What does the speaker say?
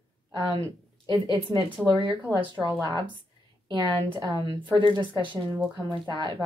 It's meant to lower your cholesterol labs, and further discussion will come with that.